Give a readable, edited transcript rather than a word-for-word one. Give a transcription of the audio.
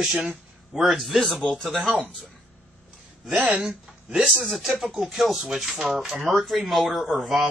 Where it's visible to the helmsman. Then, this is a typical kill switch for a Mercury motor or